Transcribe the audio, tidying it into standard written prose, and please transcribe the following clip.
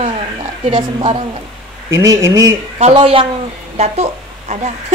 Tidak sembarangan. Ini kalau yang Datuk ada.